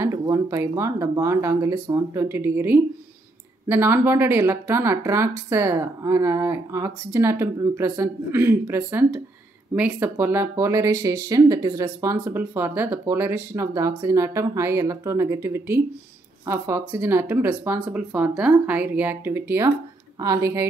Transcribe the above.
And one pi bond. The bond angle is 120 degree. The non-bonded electron attracts oxygen atom present makes the polarization that is responsible for the polarization of the oxygen atom, high electronegativity of oxygen atom responsible for the high reactivity of aldehyde.